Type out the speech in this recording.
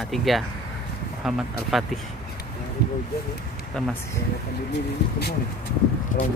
3 Muhammad Al-Fatih. Kita masih.